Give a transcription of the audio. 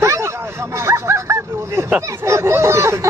Za bardzo było, wiesz.